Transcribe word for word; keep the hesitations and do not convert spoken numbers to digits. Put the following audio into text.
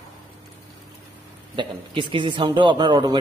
দেখেন কিসকিসি সাউন্ডটাও আপনার অটোমেটিক।